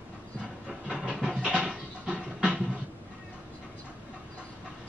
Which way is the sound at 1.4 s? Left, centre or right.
Centre.